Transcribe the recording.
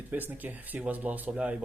Підписники, всіх вас благословляю.